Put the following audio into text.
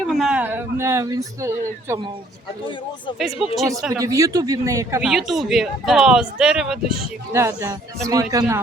Вона в цьому Фейсбук чи Інстаграм? Господі, в Ютубі в неї канал. В Ютубі. Да. Клас, дерево душі. Да, свій Тримайте. канал.